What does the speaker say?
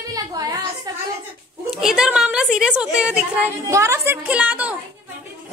इधर मामला सीरियस होते हुए दिख रहा है। गौरव सिर्फ खिला दो।